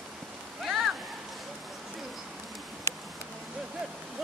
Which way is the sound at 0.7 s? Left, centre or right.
Centre.